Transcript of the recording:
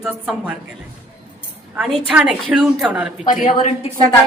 संहार केलाय आणि छान आहे, खिळवून ठेवणार पिक्चर. पर्यावरण टिकून.